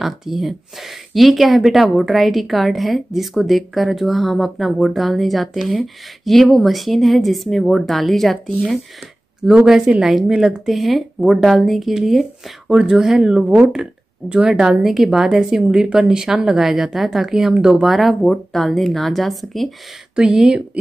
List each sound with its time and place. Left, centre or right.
0.0 s speech: centre
9.7 s a woman's voice: centre
17.8 s speech: centre
20.2 s a woman's voice: centre